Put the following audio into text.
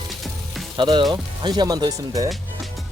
닫아요. 1시간만 더 있으면 돼.